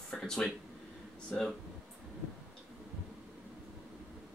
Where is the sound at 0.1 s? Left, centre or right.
Centre.